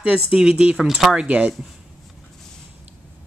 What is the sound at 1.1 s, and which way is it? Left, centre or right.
Speech, right.